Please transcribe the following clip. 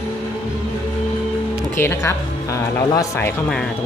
โอเคนะครับเราลอดสายเข้ามาตรง